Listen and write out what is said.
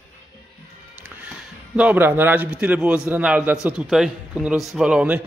Dobra, na razie by tyle było z Renalda, co tutaj, on rozwalony.